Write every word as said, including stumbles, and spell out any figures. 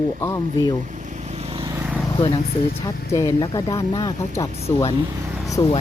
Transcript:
อ้อมวิว ตัวหนังสือชัดเจนแล้วก็ด้านหน้าเขาจัดสวนสวย